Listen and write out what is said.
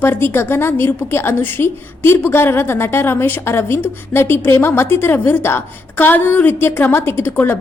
ಸ್ಪರ್ಧಿ ಗಗನ, ನಿರೂಪಕಿ ಅನುಶ್ರೀ, ತೀರ್ಪುಗಾರರಾದ ನಟ ರಮೇಶ್ ಅರವಿಂದ್, ನಟಿ ಪ್ರೇಮ ಮತ್ತಿತರ ವಿರುದ್ಧ ಕಾನೂನು ರೀತ್ಯ ಕ್ರಮ ತೆಗೆದುಕೊಳ್ಳ.